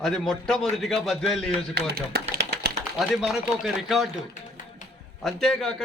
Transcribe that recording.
అది మొట్టమొదటిగా బద్వేల్ నియోజకవర్గం. అది మనకు ఒక రికార్డు. అంతేకాక.